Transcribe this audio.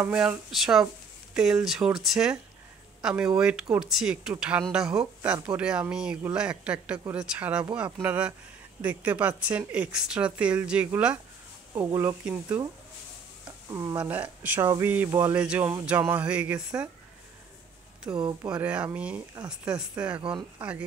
আমার সব তেল ঝরছে, আমি ওয়েট করছি একটু ঠান্ডা হোক, তারপরে আমি এগুলা একটা একটা করে ছাড়াবো। আপনারা দেখতে পাচ্ছেন এক্সট্রা তেল যেগুলা, ওগুলো কিন্তু মানে সবই বলে জমা হয়ে গেছে। তো পরে আমি আস্তে আস্তে এখন আগে।